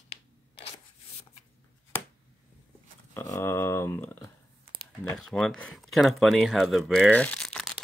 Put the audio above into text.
Next one. It's kind of funny how the rare.